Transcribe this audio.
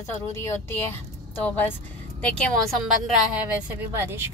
ज़रूरी होती है। तो बस देखिए मौसम बन रहा है वैसे भी बारिश।